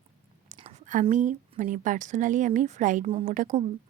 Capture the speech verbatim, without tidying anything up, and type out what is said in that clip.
আমি মানে পার্সোনালি আমি ফ্রাইড মোমোটা খুব।